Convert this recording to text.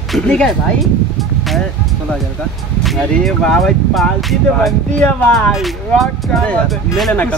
कितने का है भाई? है 16,000 का। अरे वाह भाई, पार्टी तो बनती है भाई, वाह क्या बात है। ले लेना।